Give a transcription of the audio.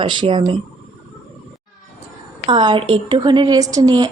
আসি আমি। আর একটুখানি রেস্ট নিয়ে।